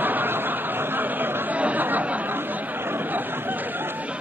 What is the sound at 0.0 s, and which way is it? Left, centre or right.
Chatter, right.